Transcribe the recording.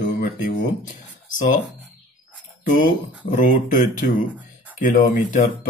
വെട്ടി പോവും. So 2 √2 kilometre.